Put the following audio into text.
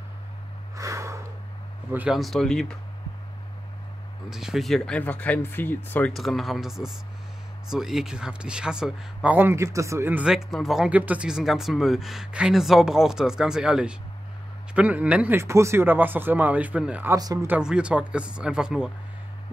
Hab euch ganz doll lieb. Und ich will hier einfach kein Viehzeug drin haben. Das ist so ekelhaft. Ich hasse. Warum gibt es so Insekten und warum gibt es diesen ganzen Müll? Keine Sau braucht das, ganz ehrlich. Nennt mich Pussy oder was auch immer, aber ich bin absoluter Real Talk. Es ist einfach nur.